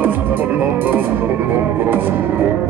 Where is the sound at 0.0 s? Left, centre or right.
Right.